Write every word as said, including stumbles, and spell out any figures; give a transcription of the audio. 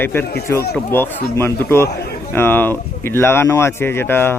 টাইপের কিছু একটা বক্স, মানে দুটো আহ, লাগানো আছে যেটা।